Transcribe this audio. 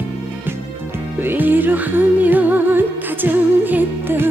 위로하며 다정했던.